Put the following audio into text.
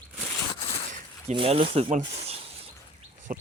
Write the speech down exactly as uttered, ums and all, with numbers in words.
กินแล้วรู้สึกมัน สด